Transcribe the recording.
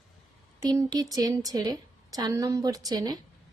তিনটি চেন ছেড়ে 4 নম্বর চেনে।